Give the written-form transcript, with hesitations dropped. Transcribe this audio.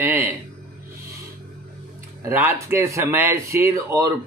हैं। रात के समय सिर और